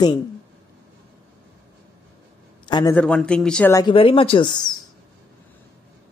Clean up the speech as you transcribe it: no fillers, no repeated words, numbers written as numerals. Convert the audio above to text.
Thing. Another one thing which I like very much is